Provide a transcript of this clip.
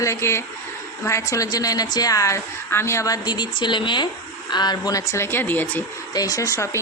ছেলেকে ভাইয়ের ছেলের জন্য এনেছে, আর আমি আবার দিদির ছেলে মেয়ে আর বোনের ছেলেকে দিয়েছি। তো এইসব শপিং।